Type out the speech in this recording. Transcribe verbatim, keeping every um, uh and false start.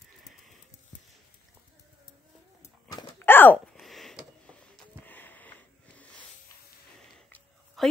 Oh.